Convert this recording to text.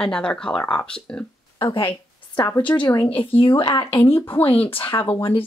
another color option. Okay, stop what you're doing. If you at any point have wanted